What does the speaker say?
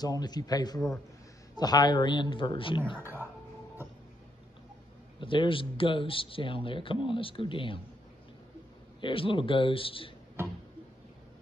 On if you pay for the higher end version. America. But there's Ghost down there. Come on, let's go down. There's little Ghost.